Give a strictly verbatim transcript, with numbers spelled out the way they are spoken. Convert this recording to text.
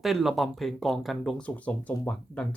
เต้นระบำเพลงกลองกันดงสุขสมสมหวังดัง